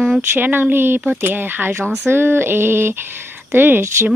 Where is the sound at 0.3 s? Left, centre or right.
Right.